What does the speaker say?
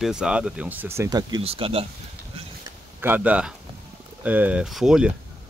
Pesada, tem uns 60 quilos cada folha.